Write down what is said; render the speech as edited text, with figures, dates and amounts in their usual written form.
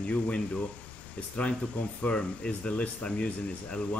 New window. It's trying to confirm is the list I'm using is L1.